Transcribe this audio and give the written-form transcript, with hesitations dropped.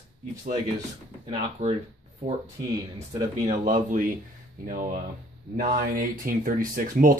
Each leg is an awkward 14 instead of being a lovely, 9, 18, 36,